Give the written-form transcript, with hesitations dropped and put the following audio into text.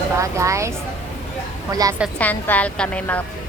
Diba guys? Mula sa Central kami.